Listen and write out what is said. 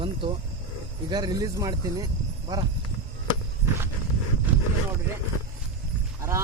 ಬಂತು, ಈಗ ರಿಲೀಸ್ ಮಾಡ್ತೀನಿ. ಬರ ನೋಡ್ರಿ. ಆರಾಮ್.